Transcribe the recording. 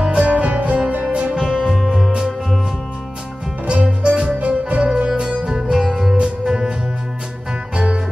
(no speech)